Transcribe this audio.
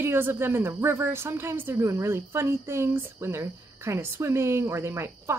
Videos of them in the river. Sometimes they're doing really funny things when they're kind of swimming, or they might